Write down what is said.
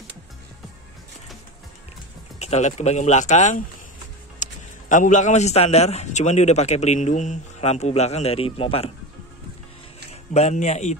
Kita lihat ke bagian belakang. Lampu belakang masih standar, cuman dia udah pakai pelindung lampu belakang dari Mopar. Bannya itu